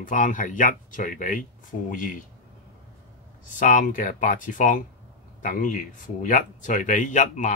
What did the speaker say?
翻係1除俾-2，3嘅8次方等於-1除俾1萬。